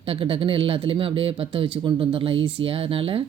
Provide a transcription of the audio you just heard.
டக்கு டக்குன்னு எல்லாத்துலேயுமே அப்படியே பற்ற வச்சு கொண்டு வந்துடலாம் ஈஸியாக. அதனால்.